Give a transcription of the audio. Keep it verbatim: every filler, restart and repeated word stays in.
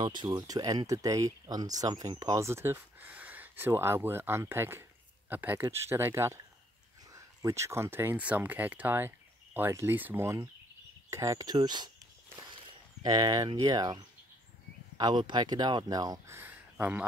To, to end the day on something positive. So I will unpack a package that I got, which contains some cacti, or at least one cactus. And yeah, I will pack it out now. Um,